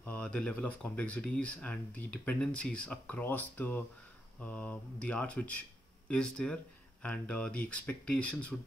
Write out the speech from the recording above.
The level of complexities and the dependencies across the arts which is there, and the expectations